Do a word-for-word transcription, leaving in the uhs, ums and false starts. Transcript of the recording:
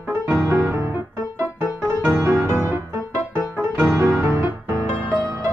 (no speech)